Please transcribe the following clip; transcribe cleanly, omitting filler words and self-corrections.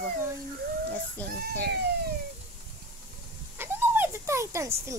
Fine. The thing here. I don't know why the Titan's still